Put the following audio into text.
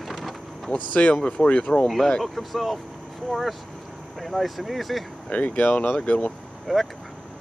Let's see them before you throw them back. Hooked himself for us. Very nice and easy. There you go, another good one. Heck.